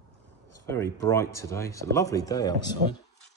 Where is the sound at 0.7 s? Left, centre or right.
Centre.